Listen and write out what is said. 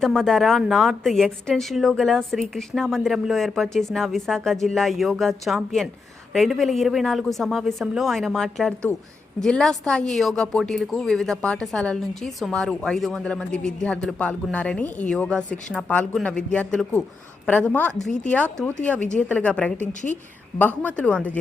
Seethammadhara north ఎక్స్టెన్షన్లో గల శ్రీ కృష్ణా మందిరంలో ఏర్పాటు చేసిన విశాఖ జిల్లా యోగా ఛాంపియన్ 2024 సమావేశంలో ఆయన మాట్లాడుతూ, జిల్లా స్థాయి యోగా పోటీలకు వివిధ పాఠశాలల నుంచి సుమారు 500 మంది విద్యార్థులు పాల్గొన్నారని, ఈ యోగా శిక్షణ పాల్గొన్న విద్యార్థులకు ప్రథమ, ద్వితీయ, తృతీయ విజేతలుగా ప్రకటించి బహుమతులు అందజేశారు.